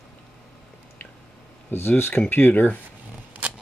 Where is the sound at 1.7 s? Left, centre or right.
Left.